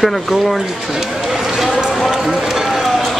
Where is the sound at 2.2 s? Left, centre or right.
Centre.